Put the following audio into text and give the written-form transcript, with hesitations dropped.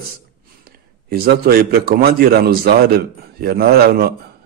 I zato je i prekomandiran u Zagreb, jer naravno